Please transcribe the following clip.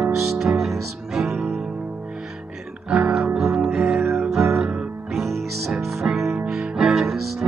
Is me, and I will never be set free as